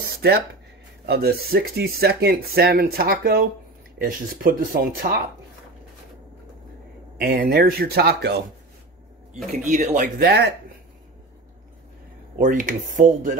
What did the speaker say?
Step of the 60-second salmon taco is just put this on top, and there's your taco. You can eat it like that, or you can fold it.